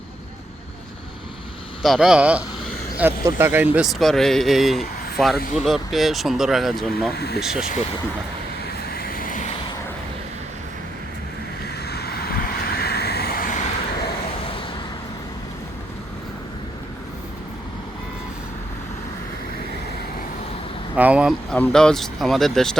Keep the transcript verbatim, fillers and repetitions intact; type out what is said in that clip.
তারা এত টাকা ইনভেস্ট করে এই পার্কগুলোকে সুন্দর রাখার জন্য, বিশ্বাস করবেন না। আমরাও আমাদের দেশটা।